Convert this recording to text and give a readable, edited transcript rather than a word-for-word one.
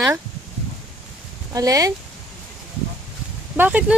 Ha? Alin? Bakit na?